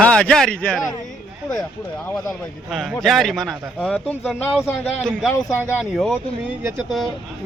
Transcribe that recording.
हा, जारी जारी. पुढे या, पुढे या. आवाज आला पाहिजे. मोठा हा, जारी म्हणा आता. तुमचं नाव सांगा आणि गाव सांगा आणि हो तुम्ही याच्यात.